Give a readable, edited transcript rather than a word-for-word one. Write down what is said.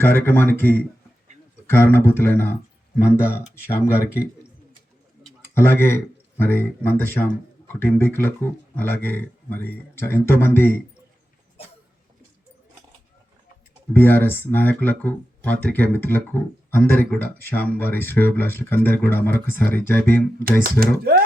కార్యక్రమానికి కారణభూతులైన మంద శ్యామ్ గారికి, అలాగే మరి మంద శ్యామ్ కుటుంబీకులకు, అలాగే మరి ఎంతోమంది బీఆర్ఎస్ నాయకులకు, పాత్రికేయ మిత్రులకు అందరికి కూడా, శ్యామ్ వారి శ్రేయోభిలాషులకు అందరికి కూడా మరొకసారి జై భీమ్, జై స్వేరో.